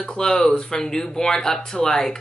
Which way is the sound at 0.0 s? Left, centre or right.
Left.